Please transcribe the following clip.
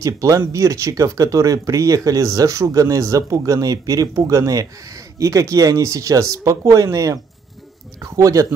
Пломбирчиков, которые приехали зашуганные, запуганные, перепуганные. И какие они сейчас спокойные. Ходят.